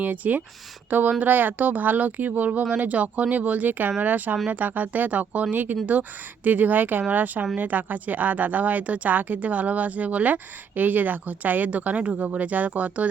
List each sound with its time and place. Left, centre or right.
0.0 s speech: right